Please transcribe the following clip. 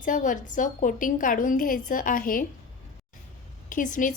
वरचं कोटिंग काढून घ्यायचं आहे. खिसणीचं.